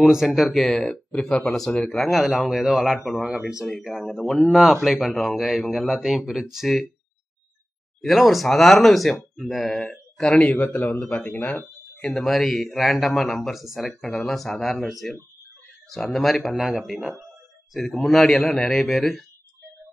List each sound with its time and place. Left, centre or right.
0.1 s speech: centre
8.0 s a man's voice: centre
10.5 s a man's voice: left
12.0 s speech: centre